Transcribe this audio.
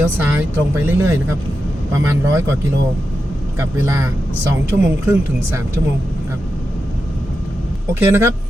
ยวซ้ายตรงไปเรื่อยๆนะครับ ประมาณ100กว่ากิโล กับเวลา 2 ชั่วโมงครึ่งถึง 3 ชั่วโมงครับ โอเคนะครับ